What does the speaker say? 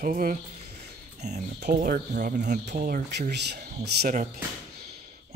And the Robin Hood pole archers will set up.